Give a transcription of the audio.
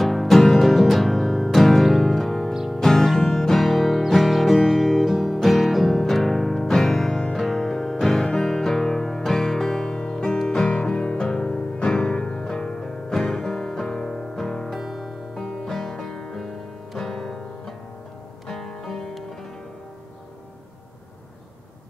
(no speech)